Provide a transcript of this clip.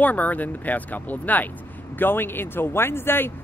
Warmer than the past couple of nights. Going into Wednesday,